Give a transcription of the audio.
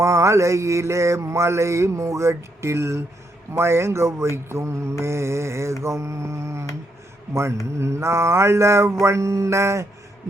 மாலையிலே மலை முகட்டில் மயங்க வைக்கும் மேகம், மண்ணாள வண்ண.